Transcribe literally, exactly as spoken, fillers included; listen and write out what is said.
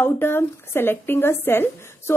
uh, selecting a cell. So